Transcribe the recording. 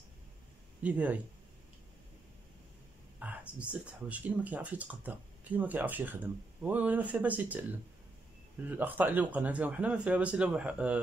Libéré. بزاف د الحوايج. كاين ما كيعرفش يتقدى، كاين ما كيعرفش يخدم، ولا ما فيها باس يتعلم. الأخطاء اللي وقعنا فيهم حنا ما فيها باس الا.